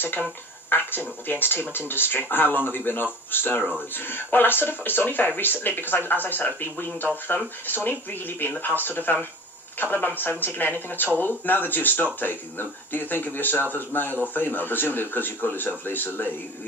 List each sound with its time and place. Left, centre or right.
0.2 s speech: left